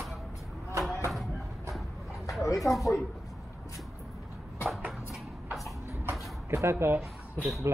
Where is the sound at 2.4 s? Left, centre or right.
Left.